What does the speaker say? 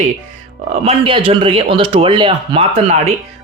ಮಂಡ್ಯ ಜನರಿಗೆ ಒಂದಷ್ಟು ಒಳ್ಳೆಯ ಮಾತನಾಡಿ.